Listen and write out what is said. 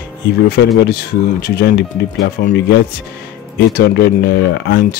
If you refer anybody to join the platform, you get 800 naira. And